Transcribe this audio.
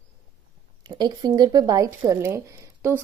एक फिंगर पे बाइट कर लें तो।